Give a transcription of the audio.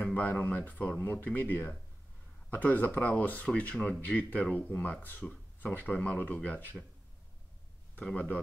Environment for Multimedia, a to je zapravo slično jitteru u Maxu, samo što je malo drugačije. Treba.